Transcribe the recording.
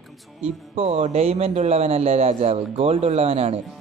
ഇപ്പോൾ ഡയമണ്ട് ഉള്ളവനല്ല രാജാവ്, ഗോൾഡ് ഉള്ളവനാണ്.